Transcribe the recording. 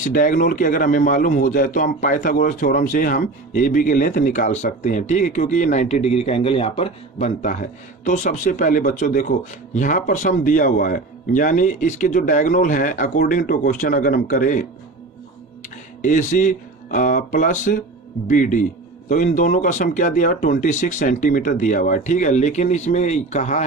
इस डायगोनल की अगर हमें मालूम हो जाए तो हम पाइथागोरस थ्योरम से हम AB की लेंथ निकाल सकते हैं, ठीक है, क्योंकि ये 90 डिग्री का एंगल यहाँ पर बनता है। तो सबसे पहले बच्चों देखो यहाँ पर सम दिया हुआ है, यानी इसके जो डायगोनल है according to question अगर हम करें AC plus BD, तो इन दोनों का सम क्या दिया हुआ है 26 सेंटीमीटर दिया हुआ है, ठीक है। लेकिन इसमें कहा